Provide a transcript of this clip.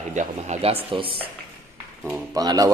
Hindi ako makagastos. Oh, pangalawa,